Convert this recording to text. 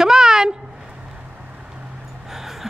Come on.